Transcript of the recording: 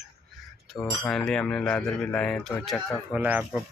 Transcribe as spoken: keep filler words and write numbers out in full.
तो फाइनली हमने लेदर भी लाए हैं। तो चक्का खोला है आपको।